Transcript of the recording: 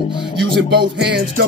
Using both hands.